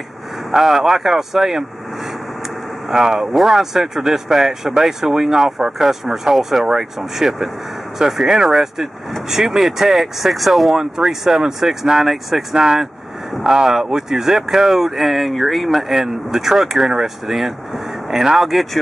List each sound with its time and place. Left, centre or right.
0.6 s speech: centre
2.9 s speech: centre
16.0 s speech: centre